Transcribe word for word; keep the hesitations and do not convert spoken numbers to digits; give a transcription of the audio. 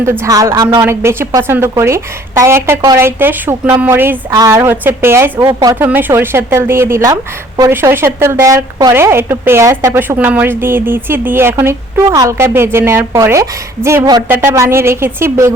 ঝাল আমরা অনেক বেশি পছন্দ করি, তাই একটা কড়াইতে শুকনো মরিচ আর হচ্ছে পেঁয়াজ ও প্রথমে সরিষার তেল দিয়ে দিলাম। পরে সরিষার তেল দেওয়ার পরে একটু পেঁয়াজ, তারপর শুকনো মরিচ দিয়ে দিয়েছি। দিয়ে এখন একটু হালকা ভেজে নেওয়ার পরে যে ভর্তাটা বানিয়ে রেখেছি বেগুন।